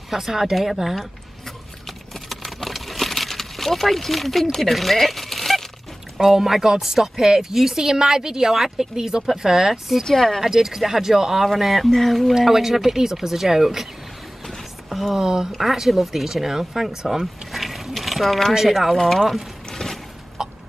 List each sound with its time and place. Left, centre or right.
0.1 s speech: centre
1.4 s a sound: centre
6.1 s speech: centre
10.0 s speech: centre
10.4 s speech: centre
11.4 s speech: centre
12.4 s speech: centre
14.9 s speech: centre
17.5 s a sound: centre
18.5 s speech: centre
18.9 s speech: centre
19.7 s a sound: centre
20.4 s chicken: centre